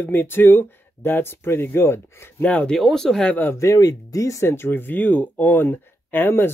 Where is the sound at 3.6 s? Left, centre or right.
Left.